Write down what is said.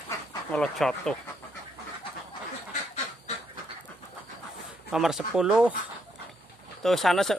Malah jatuh. Nomor 10 tulisannya.